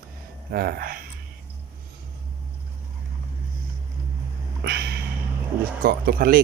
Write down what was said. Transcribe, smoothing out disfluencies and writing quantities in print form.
เกาะตรงคันเร่ง